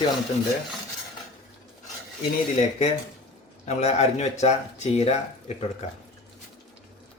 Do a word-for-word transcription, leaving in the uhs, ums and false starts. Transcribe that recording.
വന്നിട്ടുണ്ട്. ഇനി ഇതിലേക്ക് നമ്മൾ അരിഞ്ഞു വെച്ച ചീര ഇട്ടുകൊടുക്കാം.